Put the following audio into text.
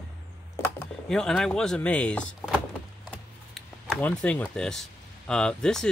You know, and I was amazed. One thing with this, this